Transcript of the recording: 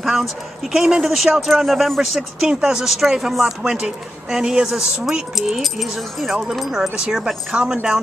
Pounds. He came into the shelter on November 16th as a stray from La Puente, and he is a sweet pea. He's, you know, a little nervous here, but calming down.